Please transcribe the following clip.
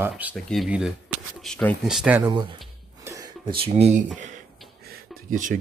That give you the strength and stamina that you need to get your